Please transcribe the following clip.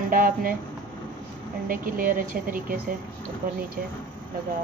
अंडा आपने अंडे की लेयर अच्छे तरीके से ऊपर नीचे लगा।